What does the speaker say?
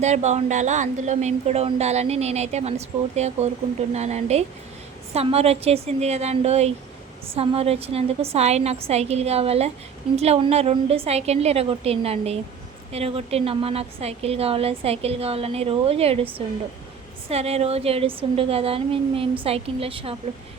అందరు బాగుండాలా, అందులో మేము కూడా ఉండాలని నేనైతే మనస్ఫూర్తిగా కోరుకుంటున్నానండి. సమ్మర్ వచ్చేసింది కదండోయ్. సమ్మర్ వచ్చినందుకు సాయి నాకు సైకిల్ కావాలా, ఇంట్లో ఉన్న 2 సైకిళ్ళు ఇరగొట్టిండండి. ఇరగొట్టిండమ్మ నాకు సైకిల్ కావాలి సైకిల్ కావాలని రోజు ఏడుస్తుండు. సరే రోజు ఏడుస్తుండు కదా అని మేము సైకిళ్ళ షాప్లో.